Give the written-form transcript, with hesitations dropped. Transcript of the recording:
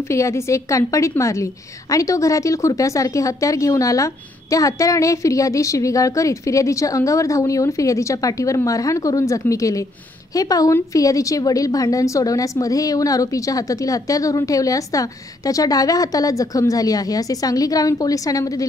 फिर्यादीस एक कानपडीत मारली आणि तो घरातील खुरप्यासारखे हत्यार घेऊन आला. त्या हत्याराने फिर्यादी शिवीगाळ करीत फिर्यादीच्या अंगावर धावून येऊन फिर्यादीच्या पाठीवर मारहाण करून जखमी केले. हे पाहून फिर्यादीचे वडील भांडण सोडवण्यास मध्ये येऊन आरोपीच्या हातातील हत्यार धरून ठेवले असता त्याच्या डाव्या हाताला जखम झाली आहे, असे सांगली ग्रामीण पोलीस ठाण्यामध्ये.